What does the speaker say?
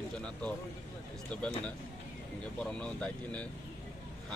Jona to stable no, hingke borokno daitino.